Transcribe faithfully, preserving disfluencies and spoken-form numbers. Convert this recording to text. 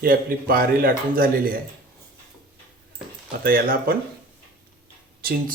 ही आपली पारी लाटून झालेली आहे. आता याला आपण चिंच.